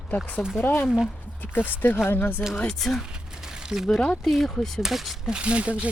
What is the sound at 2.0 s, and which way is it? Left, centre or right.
Speech, left.